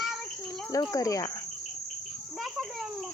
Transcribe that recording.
लवकर या.